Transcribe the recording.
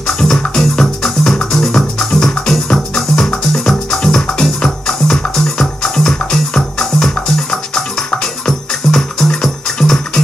(no speech)